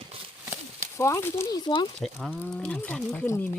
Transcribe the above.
สองพี่ตัวนี้สอง ใส่อ้าว กำลังดันขึ้นนี่แหม